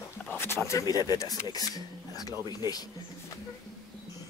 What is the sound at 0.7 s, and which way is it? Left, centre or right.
Speech, left.